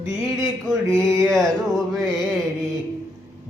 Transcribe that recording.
ಬೀಡಿ ಕುಡಿಯಲು ಬೇಡಿ.